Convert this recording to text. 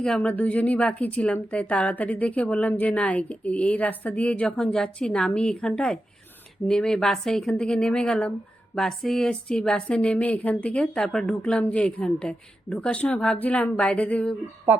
আমরা দুজনই বাকি ছিলাম, তাই তাড়াতাড়ি দেখে বললাম যে না, এই রাস্তা দিয়ে যখন যাচ্ছি নামি এখানটায়, নেমে বাসে এখান থেকে নেমে গেলাম। বাসেই এসছি, বাসে নেমে এখান থেকে তারপর ঢুকলাম যে এখানটায়। ঢোকার সময় ভাবছিলাম বাইরে দিয়ে।